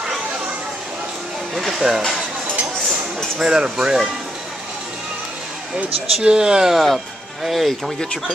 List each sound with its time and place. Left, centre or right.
1.5 s speech: centre
3.3 s speech: centre
6.2 s speech: centre
6.7 s speech: centre